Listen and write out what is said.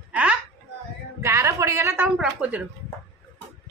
ଆଁ, ଗାର ପଡ଼ିଗଲା ତମ ପ୍ରକୃତିରୁ।